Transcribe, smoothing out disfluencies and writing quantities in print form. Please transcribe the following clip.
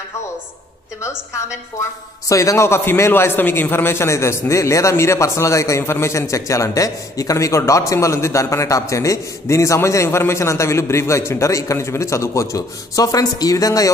Holes. The most common form. So ఈ విధంగా ఒక ఫిమేల్ వాయిస్తో మీకు ఇన్ఫర్మేషన్ అయితే వస్తుంది. లేదా మీరే పర్సనల్గా ఇక ఇన్ఫర్మేషన్ చెక్ చేయాలంటే ఇక్కడ మీకు డాట్ సింబల్ ఉంది, దానిపైన టాప్ చేయండి. దీనికి సంబంధించిన ఇన్ఫర్మేషన్ అంతా వీళ్ళు బ్రీఫ్గా ఇచ్చింటారు, ఇక్కడ నుంచి మీరు చదువుకోవచ్చు. సో ఫ్రెండ్స్, ఈ విధంగా.